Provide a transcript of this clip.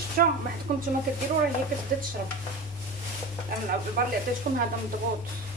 شفتوا ما حدكم نتوما كديروا راه هي كتبدا تشرب. أنا العبار اللي عطيتكم هذا مضبوط.